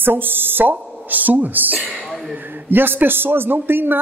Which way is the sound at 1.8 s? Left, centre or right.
Right.